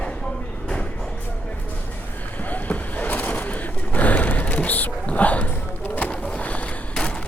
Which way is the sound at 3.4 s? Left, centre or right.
Left.